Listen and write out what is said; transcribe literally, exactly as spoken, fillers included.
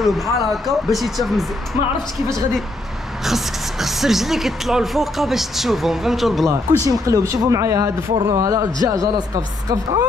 بحال هكا باش يتشاف مزيان. ما عرفتش كيفاش غادي خاصك خص رجليك يطلعوا الفوق باش تشوفهم، فهمتوا ال plan؟ كلشي مقلوب. شوفوا معايا هذا الفورنو هذا، الدجاجة لاصقه في السقف.